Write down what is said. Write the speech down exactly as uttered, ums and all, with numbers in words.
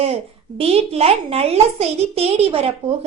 வீட்டுல நல்ல செய்தி தேடி வரப்போக.